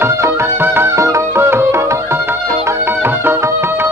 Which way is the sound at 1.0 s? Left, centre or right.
Right.